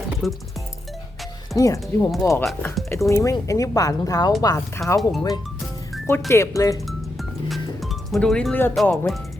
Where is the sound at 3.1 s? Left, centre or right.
Centre.